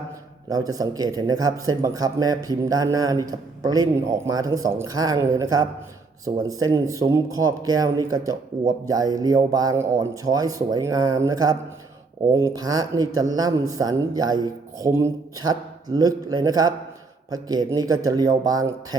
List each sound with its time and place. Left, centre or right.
0.5 s speech: centre